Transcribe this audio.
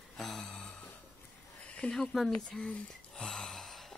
Can hold Mummy's hand.